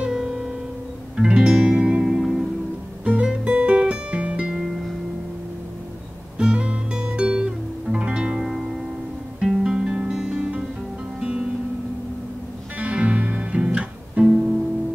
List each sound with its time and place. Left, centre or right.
0.0 s music: centre
3.1 s guitar: right
4.6 s music: centre
6.3 s music: right
8.5 s music: centre
12.7 s music: right